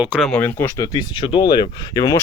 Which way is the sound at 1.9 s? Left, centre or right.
Left.